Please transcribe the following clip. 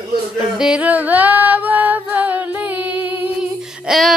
A little love early.